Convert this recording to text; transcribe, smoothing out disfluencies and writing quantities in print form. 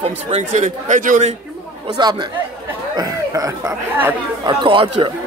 From Spring City. Hey, Judy, what's happening? I caught you.